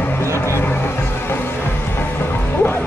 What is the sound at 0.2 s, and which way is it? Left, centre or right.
Music, left.